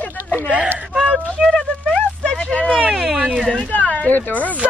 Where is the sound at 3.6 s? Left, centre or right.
Left.